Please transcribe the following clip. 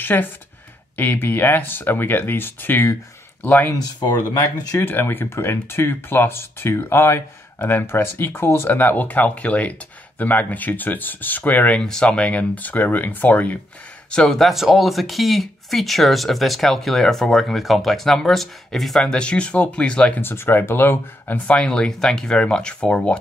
Shift ABS, and we get these two lines for the magnitude, and we can put in 2 plus 2i and then press equals, and that will calculate the magnitude. So it's squaring, summing, and square rooting for you. So that's all of the key features of this calculator for working with complex numbers. If you found this useful, please like and subscribe below. And finally, thank you very much for watching.